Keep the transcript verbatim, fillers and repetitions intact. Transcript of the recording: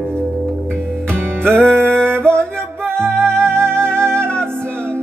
Te voglio bene.